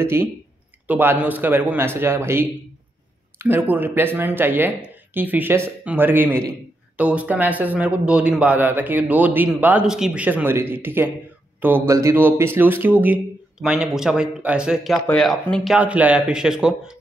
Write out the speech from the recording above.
थी। तो बाद में उसका मेरे को मैसेज आया, भाई मेरे को रिप्लेसमेंट चाहिए कि फिशेस मर गई मेरी। तो उसका मैसेज मेरे को 2 दिन बाद आया था कि 2 दिन बाद उसकी फिशेस मरी थी, ठीक है। तो गलती तो ऑब्वियसली उसकी होगी। तो मैंने पूछा भाई ऐसे क्या आपने क्या खिलाया फिशेस को?